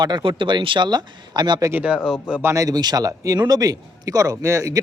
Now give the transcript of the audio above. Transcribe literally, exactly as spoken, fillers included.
Order করতে পারেন ইনশাল্লাহ, আমি আপনাকে এটা বানাই দেবো ইনশাল্লাহ। ই নুনবী, কী করো?